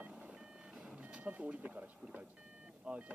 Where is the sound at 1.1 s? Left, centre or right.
Right.